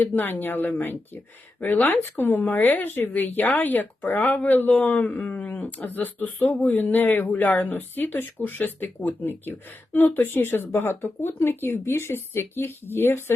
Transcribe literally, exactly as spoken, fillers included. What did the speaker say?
Поєднання елементів. В ірландському мереживі я, як правило, застосовую нерегулярну сіточку шестикутників, ну, точніше, з багатокутників, більшість яких є все.